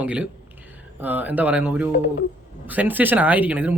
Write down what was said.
എന്താ പറയുന്ന ഒരു സെൻസേഷൻ ആയിരിക്കണം. ഇതിന്.